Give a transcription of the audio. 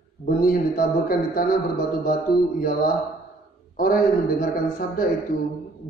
Benih yang ditaburkan di tanah berbatu-batu ialah orang yang mendengarkan sabda itu.